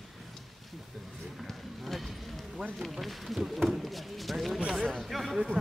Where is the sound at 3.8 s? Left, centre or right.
Centre.